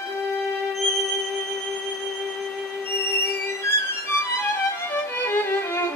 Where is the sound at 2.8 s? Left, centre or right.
Left.